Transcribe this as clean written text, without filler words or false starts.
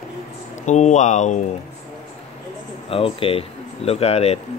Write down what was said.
Wow. Okay, look at it.